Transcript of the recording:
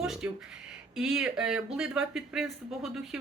Коштів. І були два підприємства Богодухів.